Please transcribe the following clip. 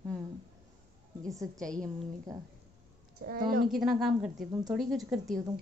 ये सच्चाई है मम्मी का। तो मम्मी कितना काम करती है, तुम थोड़ी कुछ करती हो तुम।